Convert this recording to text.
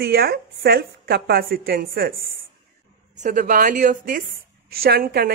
C are self capacitances. So the value of this shunt